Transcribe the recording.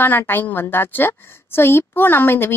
Time வந்தாச்சு. So இப்போ நம்ம இந்த